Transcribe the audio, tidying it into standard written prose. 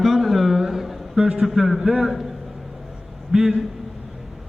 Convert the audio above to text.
Ölçtüklerinde bir.